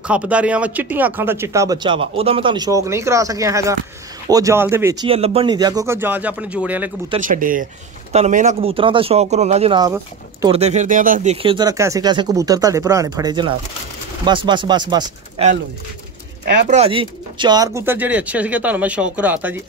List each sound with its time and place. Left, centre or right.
0.0 s speech: centre
5.0 s speech: right; by 6.9 s centre
7.2 s speech: right
11.4 s speech: centre
16.6 s speech: right; by 19.6 s centre